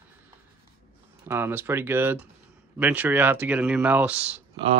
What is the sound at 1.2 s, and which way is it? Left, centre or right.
Speech, centre.